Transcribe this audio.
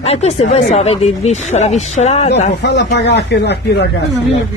Queste poi sono, vedi, la visciolata. Dopo falla pagare anche a chi ragazzi.